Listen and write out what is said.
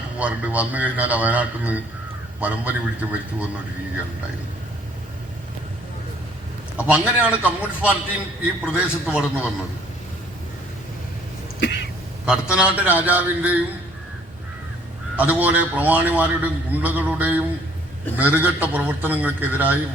പോകാറുണ്ട്. വന്നു കഴിഞ്ഞാൽ വയനാട്ടിൽ നിന്ന് വലമ്പലി പിടിച്ച് മരിച്ചു പോകുന്ന ഒരു രീതിയാണ് ഉണ്ടായിരുന്നത്. അപ്പൊ അങ്ങനെയാണ് കമ്മ്യൂണിസ്റ്റ് പാർട്ടിയും ഈ പ്രദേശത്ത് വളർന്നു വന്നത്. കടത്തനാട്ട് രാജാവിന്റെയും അതുപോലെ പ്രമാണിമാരുടെയും ഗുണ്ടകളുടെയും നെറുകെട്ട പ്രവർത്തനങ്ങൾക്കെതിരായി.